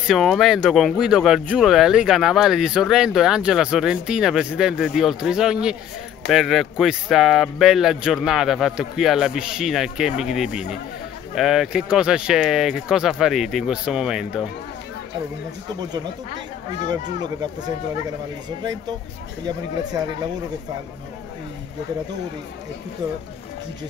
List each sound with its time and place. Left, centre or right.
0.0 s speech: centre
16.8 s speech: centre